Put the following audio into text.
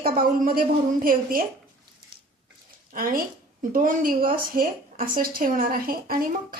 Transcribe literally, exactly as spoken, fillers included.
एका बाउलमध्ये भरून ठेवते आणि दोन दिवस हे असंच ठेवणार आहे आणि मग.